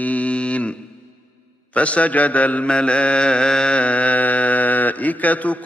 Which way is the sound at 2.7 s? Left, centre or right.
Left.